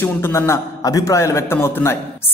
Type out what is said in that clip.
ఉంటుందన్న అభిప్రాయాలు వ్యక్తమవుతున్నాయి.